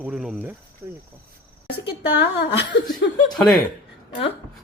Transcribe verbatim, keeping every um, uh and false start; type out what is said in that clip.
우리는 없네. 그러니까. 맛있겠다. 자네. 어?